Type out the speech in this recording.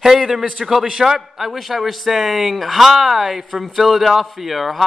Hey there, Mr. Colby Sharp. I wish I were saying hi from Philadelphia or